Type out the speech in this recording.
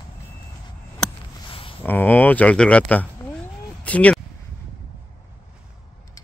잘 들어갔다. 튕겨.